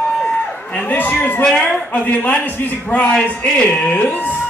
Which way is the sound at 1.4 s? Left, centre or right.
Centre.